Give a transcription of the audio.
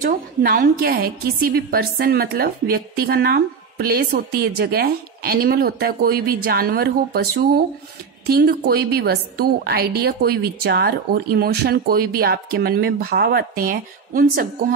जो नाउन क्या है, किसी भी पर्सन मतलब व्यक्ति का नाम, प्लेस होती है जगह, एनिमल होता है कोई भी जानवर हो पशु हो, थिंग कोई भी वस्तु, आइडिया कोई विचार और इमोशन कोई भी आपके मन में भाव आते हैं, उन सबको।